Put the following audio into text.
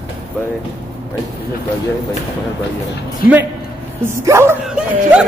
Bye. Bye. Bye. Bye. Bye. Mais.